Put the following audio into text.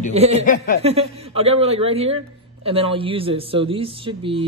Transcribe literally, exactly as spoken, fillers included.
Do it. I'll grab it like right here, and then I'll use it. So these should be.